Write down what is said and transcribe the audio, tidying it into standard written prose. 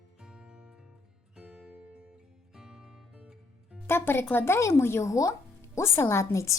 Та перекладаємо його у салатницю.